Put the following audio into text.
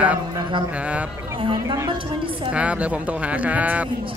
นะครับ ครับ And number 27 ครับเดี๋ยวผมโทรหาครับ